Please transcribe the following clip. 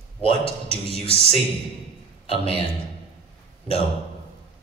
What do you see? A man. No.